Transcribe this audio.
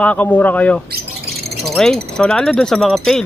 Makakamura kayo. Okay? So lalo dun sa mga pale.